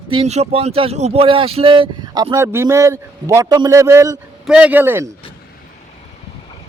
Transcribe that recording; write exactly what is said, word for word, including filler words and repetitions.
তিনশো পঞ্চাশ উপরে আসলে আপনার বিমের বটম লেভেল পেয়ে গেলেন।